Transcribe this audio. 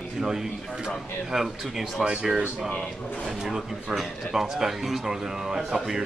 You had a two-game slide here, and you're looking to bounce back against Northern Illinois a couple years.